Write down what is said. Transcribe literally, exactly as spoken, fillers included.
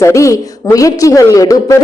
சரி, முயற்சிகள் எடுப்பது.